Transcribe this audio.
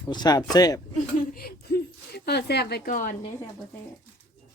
รสชาติแซ่บ เอาแซ่บไปก่อนได้แซ่บบ่แซ่บ